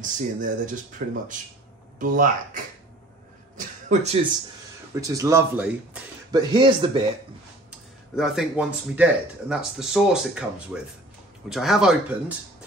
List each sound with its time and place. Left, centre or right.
0.0 s speech: right
3.5 s a sound: right
5.0 s a man's voice: centre
8.2 s speech: centre